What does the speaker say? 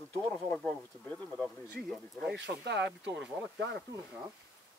De torenvalk boven te bidden, maar dat verlies ik toch niet Zie je, hij is vandaar, die torenvalk, daar naartoe gegaan.